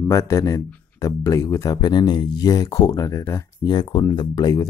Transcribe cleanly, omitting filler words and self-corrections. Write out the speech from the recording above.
ဘၣ်တဲန့ၣ် တဘျံးဝံသးဖဲန့ၣ်န့ၣ် ယဲၢ်ခိၣ်နီၤ တဲဒၣ် ယဲၢ်ခိၣ်န့ၣ်တဘျံးဝံသ